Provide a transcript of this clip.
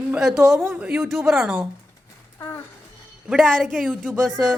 തോമും യൂട്യൂബറാണോ? ഇവിടെ ആരൊക്കെയാ യൂട്യൂബേഴ്സ്?